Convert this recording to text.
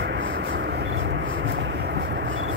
(no speech)